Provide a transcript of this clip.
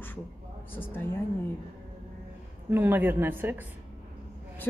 Состояние. Ну, наверное, секс.